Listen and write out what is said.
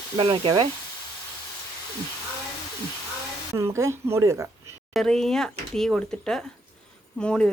വെള്ളം ഒഴിക്കാവേ. നമുക്ക് മൂടി വെക്കാം. ചെറിയ തീ കൊടുത്തിട്ട് മൂടി.